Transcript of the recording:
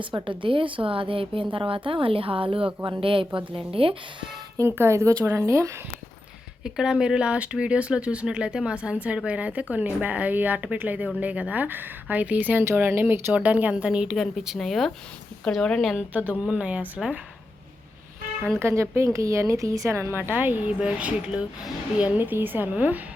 పట్టుద్ది. సో అది అయిపోయిన తర్వాత మళ్ళీ హాలు ఒక 1 డే అయిపోద్దిలేండి. ఇంకా ఇదిగో చూడండి, ఇక్కడ మీరు లాస్ట్ వీడియోస్లో చూసినట్లయితే మా సన్ సైడ్ పైన అయితే కొన్ని ఈ అట్టపెట్టెలు అయితే ఉండేవి కదా, అవి తీసాను చూడండి. మీకు చూడడానికి ఎంత నీట్గా అనిపించినాయో. ఇక్కడ చూడండి ఎంత దుమ్మున్నాయో అసలు. అందుకని చెప్పి ఇంక ఇవన్నీ తీసాను అనమాట. ఈ బెడ్షీట్లు ఇవన్నీ తీసాను.